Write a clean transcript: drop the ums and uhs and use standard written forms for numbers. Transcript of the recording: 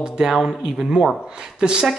Down even more. The second